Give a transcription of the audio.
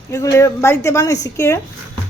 এগুলো বাড়িতে বানাইছি কে?